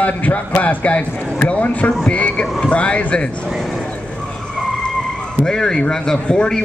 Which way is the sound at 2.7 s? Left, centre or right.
Left.